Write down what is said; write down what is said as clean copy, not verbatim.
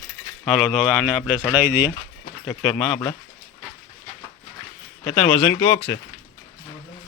હાલો, તો હવે આને આપણે ચડાવી દઈએ ટ્રેક્ટરમાં આપણે. કેતન, વજન કેવો છે?